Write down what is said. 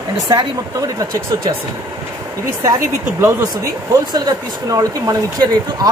And sari మొత్తం కూడా ఇట్లా చెక్స్ వచ్చేస్తుంది. ఇది శారీ విత్ బ్లౌజ్ వస్తుంది. హోల్సేల్ గా తీసుకున్న వాళ్ళకి మనం ఇచ్చే రేటు.